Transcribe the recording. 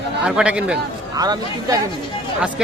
আর কয়টা কিনবেন? আর আমি তিনটা কিনবো। আজকে।